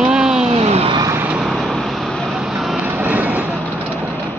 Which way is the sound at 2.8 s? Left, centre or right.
Right.